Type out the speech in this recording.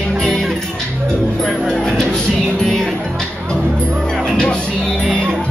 I know she with it. I know she with it.